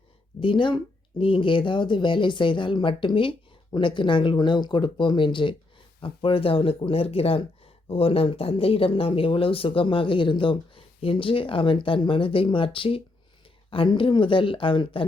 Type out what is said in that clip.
தினம் நீங்கள் ஏதாவது வேலை செய்தால் மட்டுமே உனக்கு நாங்கள் உணவு கொடுப்போம் என்று. அப்பொழுது அவனுக்கு உணர்கிறான், ஓ, நம் தந்தையிடம் நாம் எவ்வளவு சுகமாக இருந்தோம் என்று. அவன் தன் மனதை மாற்றி அன்று முதல் அவன் தன்